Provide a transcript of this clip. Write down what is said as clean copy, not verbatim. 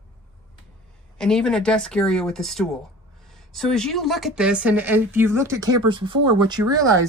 And even a desk area with a stool. So as you look at this, and if you've looked at campers before, what you realize